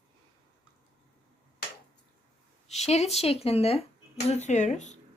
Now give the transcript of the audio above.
Şerit şeklinde uzatıyoruz.